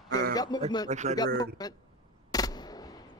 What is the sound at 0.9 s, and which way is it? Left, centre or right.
Speech, right.